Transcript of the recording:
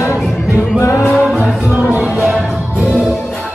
You were my soul.